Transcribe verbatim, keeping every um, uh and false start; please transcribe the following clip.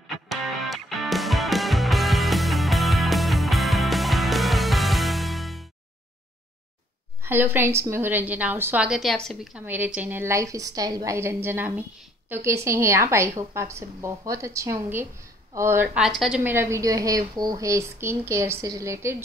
Hello friends, मैं हूँ रंजना और स्वागत है आप सभी का मेरे channel life style by Ranjana में। तो कैसे हैं आप? I hope आप सब बहुत अच्छे होंगे। और आज का जो मेरा वीडियो है वो है स्किन केयर से रिलेटेड।